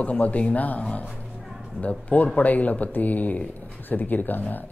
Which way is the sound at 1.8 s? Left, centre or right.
Left.